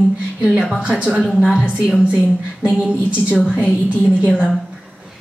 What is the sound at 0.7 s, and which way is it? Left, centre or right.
A woman's voice, right.